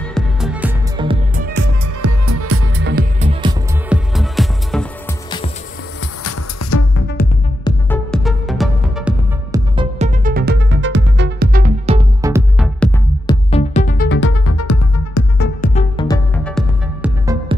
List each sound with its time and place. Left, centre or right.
0.1 s music: centre
1.0 s music: right
2.0 s music: right; by 3.5 s centre
3.9 s music: centre
6.2 s music: left
7.6 s music: centre
9.8 s music: right
12.8 s music: centre
13.5 s music: centre; by 14.8 s left
15.3 s music: left
15.7 s music: centre
16.4 s music: centre
17.5 s music: centre